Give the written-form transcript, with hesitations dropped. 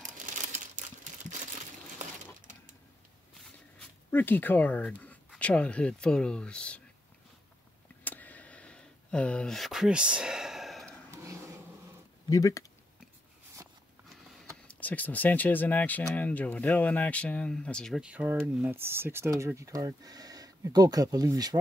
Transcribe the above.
Rookie card, childhood photos of Chris Bubic. Sixto Sanchez in action, Jo Adell in action. That's his rookie card, and that's Sixto's rookie card. Gold Cup of Luis